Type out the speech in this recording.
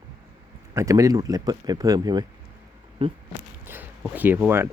อาจจะไม่ได้หลุดอะไรไปเพิ่มใช่ไหม โอเค เพราะว่า